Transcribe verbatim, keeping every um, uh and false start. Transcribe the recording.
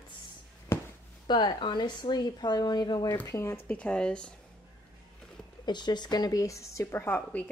But honestly, he probably won't even wear pants because it's just gonna be a super hot week.